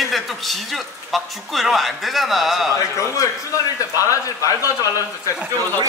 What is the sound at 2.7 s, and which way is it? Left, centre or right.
Speech, left.